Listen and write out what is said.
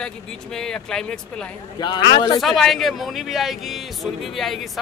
है कि बीच में या क्लाइमेक्स पे लाएं। क्या आने वाले सब आएंगे, मोनी भी आएगी, सुरभि भी आएगी, सब।